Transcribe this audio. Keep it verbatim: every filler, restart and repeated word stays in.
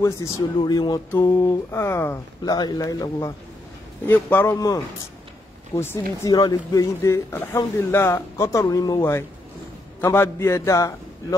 Wéṣì sí olóore wọn tó. La ilaha illallah. Yé parọ́ mọ́, kò síbi tí irọ́ lè gbé yín dé. Alhamdulillah, kọ́tọ̀rù ni mo wà ẹ́. Tán bá bí ẹ dá.